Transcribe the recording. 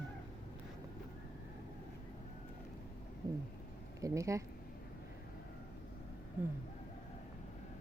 เห็นไหมคะ